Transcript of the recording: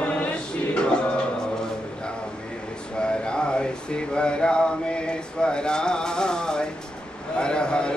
Shivaya. Rameshwaraya Shiva Rameshwaraya Har Har.